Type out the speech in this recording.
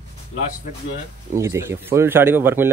Last तक जो है इस ये देखिए तरीके से। फुल साड़ी में वर्क मिलने।